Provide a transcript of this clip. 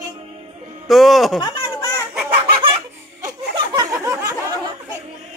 Two. Mama, ano ba?